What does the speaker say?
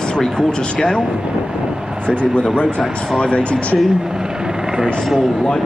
Three-quarter scale, fitted with a Rotax 582, very small light.